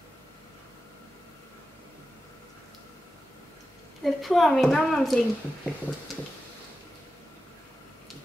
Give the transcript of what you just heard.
Det påminner om någonting.